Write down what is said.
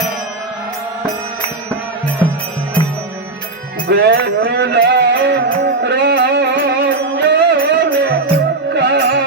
Gokul Ranjan.